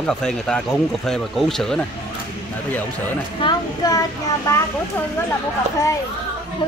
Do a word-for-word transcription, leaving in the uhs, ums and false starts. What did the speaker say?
Cà phê người ta cũng uống cà phê mà cũng uống sữa nè. Đấy, bây giờ uống sữa nè. Không, nhà ba của Thư đó là mua cà phê. Thư.